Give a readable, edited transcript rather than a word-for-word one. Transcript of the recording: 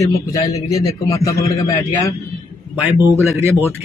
में खुजाई लग रही है, देखो माथा पकड़ के बैठ गया भाई, भूख लग रही है बहुत।